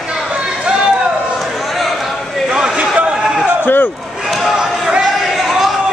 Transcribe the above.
Keep going, keep going. It's two.